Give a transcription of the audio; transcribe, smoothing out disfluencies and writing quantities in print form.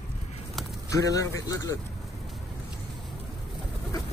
Put a little bit, look, look.